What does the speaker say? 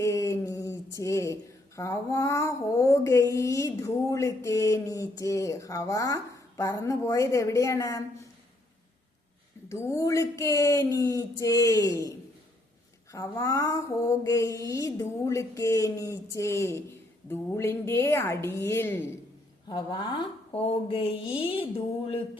നീച്ചേ. ഹവാ ഹോ ഗയി ധൂൾ കെ നീച്ചേ. ഹവ പറന്നു പോയത് എവിടെയാണ്? ധൂൾ കെ നീച്ചേ. ഹവാ ഹോ ഗയി ധൂൾ കെ നീച്ചേ, ധൂളിന്റെ അടിയിൽ. ഹവാ ഹോ ഗയി ധൂൾ.